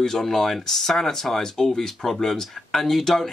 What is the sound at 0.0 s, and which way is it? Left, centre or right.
Speech, centre.